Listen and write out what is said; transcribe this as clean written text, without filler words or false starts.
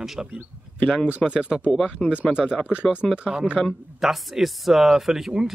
Stabil. Wie lange muss man es jetzt noch beobachten, bis man es als abgeschlossen betrachten kann? Das ist völlig unklar.